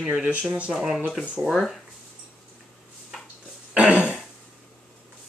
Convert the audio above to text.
Edition. That's not what I'm looking for.